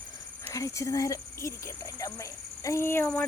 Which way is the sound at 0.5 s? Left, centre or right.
Left.